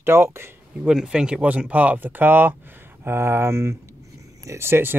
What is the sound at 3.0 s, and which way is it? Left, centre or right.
Speech, right.